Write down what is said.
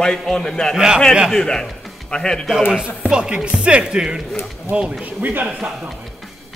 Right on the net. I had to do that. I had to do that. That was fucking sick, dude. Holy shit. We got to stop, don't we?